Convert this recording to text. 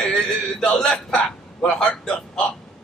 The left path where heart doth hop.